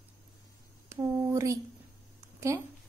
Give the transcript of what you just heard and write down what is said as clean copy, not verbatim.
Puri. Okay.